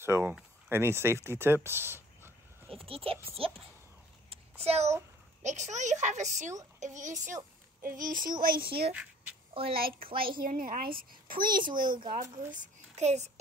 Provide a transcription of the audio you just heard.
So, any safety tips? Safety tips, yep. So, make sure you have a suit. If you shoot right here, or like right here in your eyes, please wear goggles, because